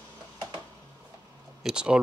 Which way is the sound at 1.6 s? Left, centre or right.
Centre.